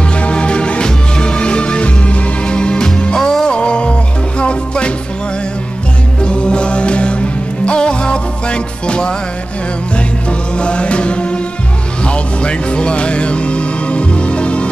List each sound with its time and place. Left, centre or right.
0.1 s music: left
6.2 s music: left
10.5 s music: left